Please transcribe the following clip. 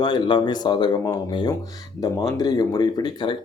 தான் எல்லாமே சாதகமாக அமையும். இந்த மாந்திரீக முறைப்படி கரெக்டாக.